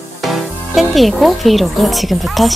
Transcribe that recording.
샌디에고 브이로그 지금부터.